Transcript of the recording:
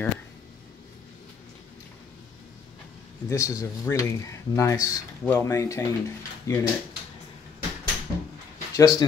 This is a really nice, well-maintained unit. Just